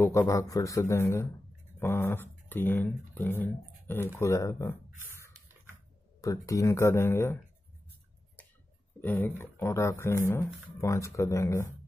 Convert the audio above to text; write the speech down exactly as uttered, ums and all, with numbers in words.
दो का भाग फिर से देंगे, पाँच तीन तीन एक हो जाएगा। फिर तीन का देंगे एक और आखिरी में पाँच का देंगे।